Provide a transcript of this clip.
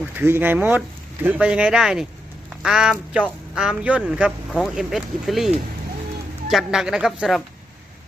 ถือยังไงหมด ถือไปยังไงได้นี่ อาร์มเจาะอาร์มย่นครับของ MS อิตาลี จัดหนักนะครับสำหรับ